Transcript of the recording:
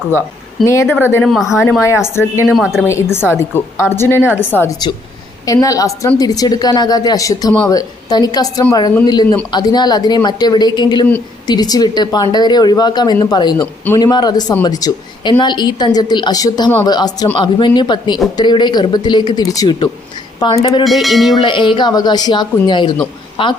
നേതവ്രതനും മഹാനുമായ അസ്ത്രജ്ഞനു മാത്രമേ ഇത് സാധിക്കൂ. അർജുനന് അത് സാധിച്ചു. എന്നാൽ അസ്ത്രം തിരിച്ചെടുക്കാനാകാത്ത അശ്വത്ഥാമാവ് തനിക്ക് അസ്ത്രം വഴങ്ങുന്നില്ലെന്നും അതിനാൽ അതിനെ മറ്റെവിടേക്കെങ്കിലും തിരിച്ചുവിട്ട് പാണ്ഡവരെ ഒഴിവാക്കാമെന്നും പറയുന്നു. മുനിമാർ അത് സമ്മതിച്ചു. എന്നാൽ ഈ തഞ്ചത്തിൽ അശ്വത്ഥാമാവ് അസ്ത്രം അഭിമന്യു പത്നി ഉത്തരയുടെ ഗർഭത്തിലേക്ക് തിരിച്ചുവിട്ടു. പാണ്ഡവരുടെ ഇനിയുള്ള ഏക അവകാശി ആ കുഞ്ഞായിരുന്നു. ആ.